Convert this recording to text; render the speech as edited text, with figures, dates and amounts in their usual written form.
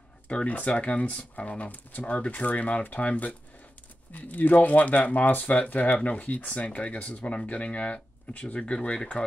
30 seconds. I don't know. It's an arbitrary amount of time, but you don't want that MOSFET to have no heat sink, I guess is what I'm getting at, which is a good way to cause